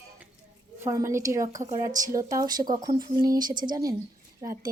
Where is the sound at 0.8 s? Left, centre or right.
Centre.